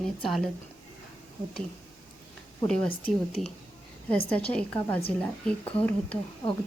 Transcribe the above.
चालत होती. पुढे वस्ती होती. रस्त्याच्या एका बाजूला एक घर होतं. अगदी.